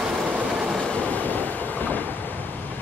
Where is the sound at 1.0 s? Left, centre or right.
Left.